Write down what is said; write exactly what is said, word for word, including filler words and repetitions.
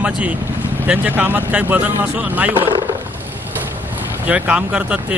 कामाची त्यांच्या कामात काही बदल नसो नाही होत. जे काम करतात ते.